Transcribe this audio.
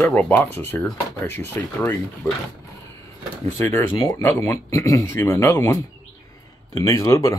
Several boxes here, as you see three, but you see there's more, another one, excuse me, another one that needs a little bit of